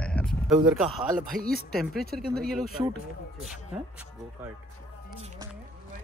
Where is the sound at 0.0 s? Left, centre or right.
Centre.